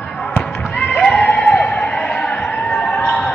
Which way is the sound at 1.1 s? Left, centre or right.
Left.